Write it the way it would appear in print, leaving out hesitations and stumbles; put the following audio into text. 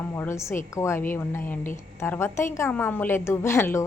Models ఎక్కువ అవే ఉన్నాయండి. తర్వాత ఇంకా మామూలే దువ్వెనలు.